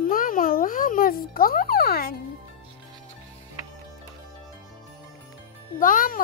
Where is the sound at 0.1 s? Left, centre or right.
Left.